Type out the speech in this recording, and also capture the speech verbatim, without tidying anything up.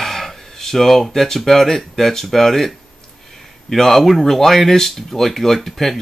So that's about it. That's about it. You know, I wouldn't rely on this, like, like depend.